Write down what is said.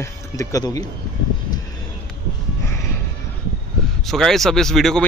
दिक्कत होगी। So guys अब इस वीडियो को मैं